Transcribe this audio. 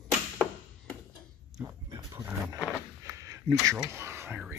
Put her in neutral. There we